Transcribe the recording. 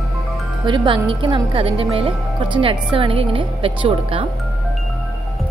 ഒരു ഭംഗിക്ക് നമുക്ക് അതിന്റെ മേലെ കുറച്ച് നട്ട്സ് വേണമെങ്കിൽ ഇങ്ങനെ വെച്ച് കൊടുക്കാം.